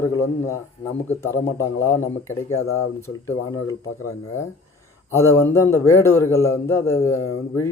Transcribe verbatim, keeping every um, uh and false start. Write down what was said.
வந்து நமக்கு தரமாட்டாங்களா, நமக்கு கிடைக்காதா அப்படின்னு சொல்லிட்டு வானவர்கள் பார்க்குறாங்க. அதை வந்து அந்த வேடுவர்களை வந்து அதை வந்து விழி.